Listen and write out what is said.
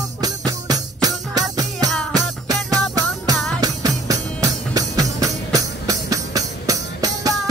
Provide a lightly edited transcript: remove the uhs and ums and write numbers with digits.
সোনা দিয়া হাত কেন বন্ধাইলি?